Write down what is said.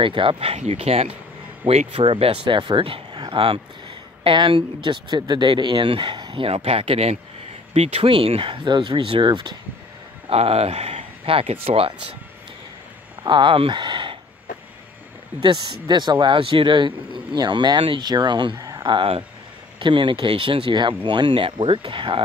Breakup. You can't wait for a best effort. And just fit the data in, you know, pack it in between those reserved packet slots. This allows you to, you know, manage your own communications. You have one network.